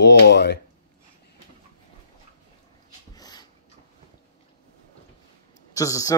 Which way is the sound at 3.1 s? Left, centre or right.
Centre.